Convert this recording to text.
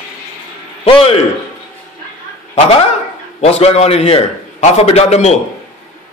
Hoy! Håfa? What's going on in here? Håfa bidådå-mu?